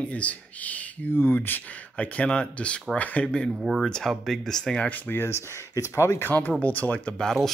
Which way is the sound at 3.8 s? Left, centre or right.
Centre.